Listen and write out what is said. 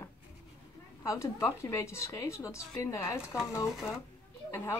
Houd het bakje een beetje scheef, zodat de spin eruit kan lopen. En houd